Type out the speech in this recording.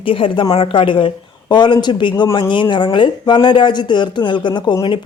നിത്യഹരിത മഴക്കാടുകൾ, ഓറഞ്ചും പിങ്കും മഞ്ഞയും നിറങ്ങളിൽ വർണ്ണരാജി തീർത്തു നിൽക്കുന്ന കൊങ്ങിണി.